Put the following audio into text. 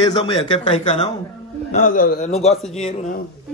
Mulher, quer ficar rica não? Não, eu não gosto de dinheiro não.